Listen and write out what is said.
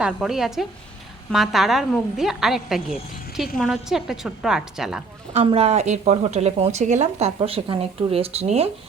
তারপরেই আছে মা তারার মুখ দিয়ে আরেকটা গেট, ঠিক মনে হচ্ছে একটা ছোট্ট আটচালা। আমরা এরপর হোটেলে পৌঁছে গেলাম। তারপর সেখানে একটু রেস্ট নিয়ে।